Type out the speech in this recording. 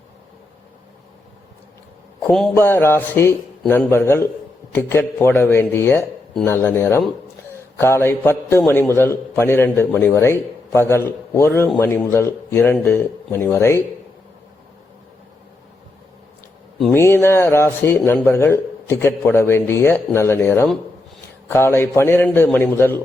கும்ப ராசி நண்பர்கள் டிக்கெட் போட வேண்டிய நல்ல நேரம் காலை 10 மணி முதல் 12 மணி வரை, பகல் 1 மணி முதல் 2 மணி வரை. மீன ராசி நண்பர்கள் டிக்கெட் போட வேண்டிய நல்ல நேரம் காலை 12 மணி முதல்.